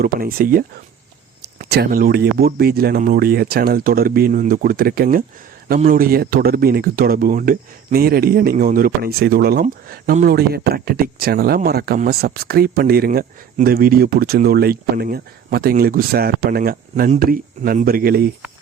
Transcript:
விற்பனை செய்ய சேனலுடைய போட் பேஜில் நம்மளுடைய சேனல் தொடர்பு எண் வந்து கொடுத்துருக்கேங்க. நம்மளுடைய தொடர்பு எனக்கு தொடர்பு கொண்டு நேரடியாக நீங்கள் வந்து விற்பனை செய்து கொள்ளலாம். நம்மளுடைய டிராக்டர்டெக் சேனலை மறக்காமல் சப்ஸ்கிரைப் பண்ணிடுங்க. இந்த வீடியோ பிடிச்சிருந்தோ லைக் பண்ணுங்கள், மற்றவங்களுக்கு ஷேர் பண்ணுங்கள். நன்றி நண்பர்களே.